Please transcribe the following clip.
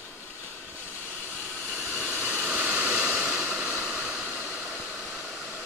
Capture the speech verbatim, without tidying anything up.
(no speech)